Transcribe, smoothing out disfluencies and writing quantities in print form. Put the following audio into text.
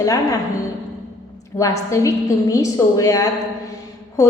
नाही. वास्तविक तुम्ही सोवळ्यात.